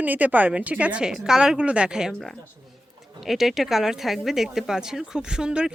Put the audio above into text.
নিতে পারবেন, ঠিক আছে? কালারগুলো দেখাই আমরা। এটা একটা কালার থাকবে, দেখতে পাচ্ছেন খুব সুন্দর।